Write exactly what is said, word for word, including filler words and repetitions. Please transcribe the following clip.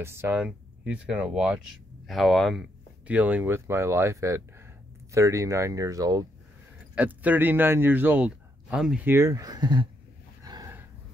Son, he's gonna watch how I'm dealing with my life at thirty-nine years old. At thirty-nine years old, I'm here.